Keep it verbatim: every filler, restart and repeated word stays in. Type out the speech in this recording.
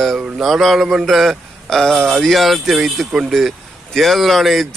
நாடாளுமன்ற அஹ், அதிகாரத்தை வைத்துக்கொண்டு தேர்தல் ஆணையத்தை.